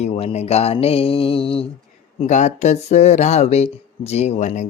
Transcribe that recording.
जीवन गाणे गातच राहावे जीवन.